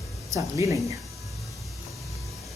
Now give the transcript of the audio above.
चांगली नाही आहे.